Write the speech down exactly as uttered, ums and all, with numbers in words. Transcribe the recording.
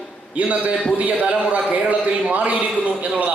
ഇന്നത്തെ പുതിയ തലമുറ കേരളത്തിൽ മാറിയിരിക്കുന്നു എന്നുള്ളതാണ്.